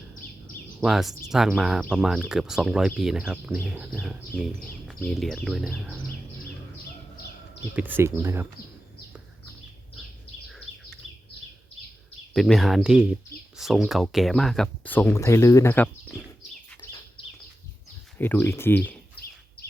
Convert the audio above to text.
ว่าสร้างมาประมาณเกือบ 200 ปีนะครับนี่นะฮะมีเหรียญด้วยนะฮะ นี่เป็นสิงห์นะครับ เป็นวิหารที่ทรงเก่าแก่มากครับ ทรงไทลื้อนะครับ ให้ดูอีกที